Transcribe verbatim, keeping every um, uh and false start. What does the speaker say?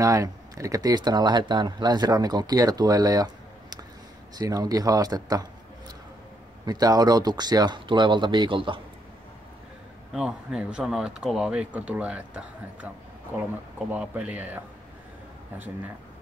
Näin. Eli tiistaina lähdetään länsirannikon kiertueelle ja siinä onkin haastetta. Mitä odotuksia tulevalta viikolta? No, niin kuin sanoin, että kova viikko tulee, että, että kolme kovaa peliä ja, ja sinne.